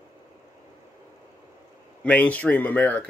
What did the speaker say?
Mainstream America.